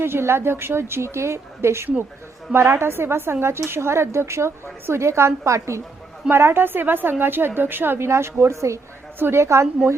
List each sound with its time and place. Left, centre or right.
0.0 s a woman's voice: right
5.5 s a woman's voice: right
6.3 s a woman's voice: right
9.1 s a woman's voice: right
9.4 s a woman's voice: right